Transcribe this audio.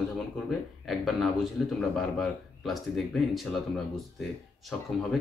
অনুধাবন করবে। একবার না বুঝলে তোমরা বারবার ক্লাসটি দেখবে, ইনশাল্লাহ তোমরা বুঝতে সক্ষম হবে।